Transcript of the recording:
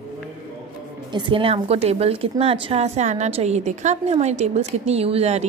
इसके लिए हमको टेबल कितना अच्छा से आना चाहिए। देखा आपने हमारी टेबल्स कितनी यूज़ आ रही।